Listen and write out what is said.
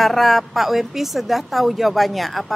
Harap Pak Wempi sudah tahu jawabannya.